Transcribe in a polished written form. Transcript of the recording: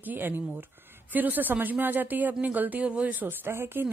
Anymore. फिर उसे समझ में आ जाती है अपनी गलती और वो ये सोचता है कि।